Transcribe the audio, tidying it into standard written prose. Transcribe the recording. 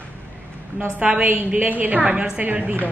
No sabe inglés y el español se le olvidó.